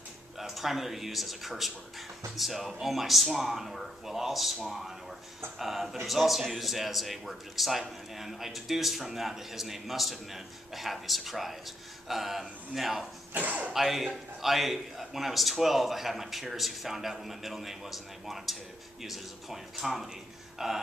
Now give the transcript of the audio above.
Primarily used as a curse word. So, oh my swan, or well, I'll swan, or but it was also used as a word of excitement, and I deduced from that that his name must have meant a happy surprise. Now, when I was 12, I had my peers who found out what my middle name was, and they wanted to use it as a point of comedy.